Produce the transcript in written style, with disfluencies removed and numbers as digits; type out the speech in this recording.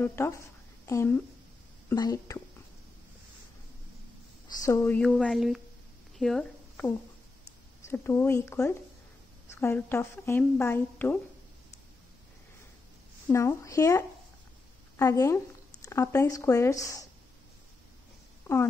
Root of m by 2. So u value here 2. So 2 equal square root of m by 2. Now here again apply squares on.